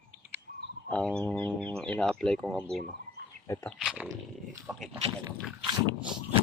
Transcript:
Ang ina-apply kong abono. Ito, ipakita ko na lang.